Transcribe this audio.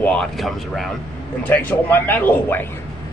Wad comes around and takes all my metal away.